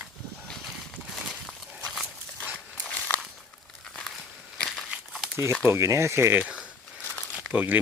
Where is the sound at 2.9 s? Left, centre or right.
Left.